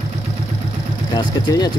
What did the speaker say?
Gas kecilnya.